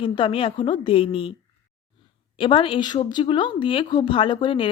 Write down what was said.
কিন্তু আমি এখনও দেইনি। এবার এই সবজিগুলো দিয়ে খুব ভালো করে নেড়ে।